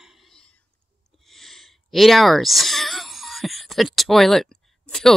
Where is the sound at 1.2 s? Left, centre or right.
Centre.